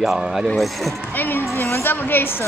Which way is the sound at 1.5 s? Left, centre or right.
Left.